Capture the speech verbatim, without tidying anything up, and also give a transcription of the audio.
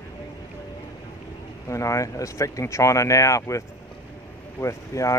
You know, affecting China now with, with you know,